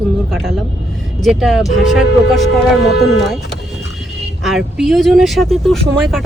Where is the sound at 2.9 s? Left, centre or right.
Left.